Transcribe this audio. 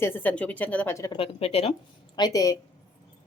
చేసేసాను, చూపించాను కదా, పచ్చడి అక్కడ పక్కన పెట్టాను. అయితే.